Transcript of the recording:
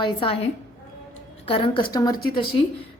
आहे, कारण कस्टमरची तशी.